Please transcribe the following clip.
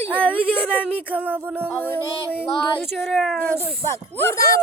Videoyu beğenmeyi, kanala abone olmayı Abone, unutmayın. like. Görüşürüz. Dur, bak. Burada.